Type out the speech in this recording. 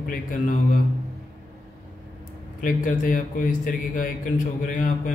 Click करना होगा। Click करते ही आपको इस तरीके का आइकन शो करेगा। आपको।